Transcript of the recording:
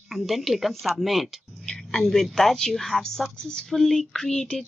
And then click on submit. And with that, you have successfully created